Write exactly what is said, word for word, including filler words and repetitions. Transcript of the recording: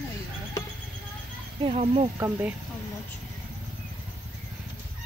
Ihan mohkampi. How much?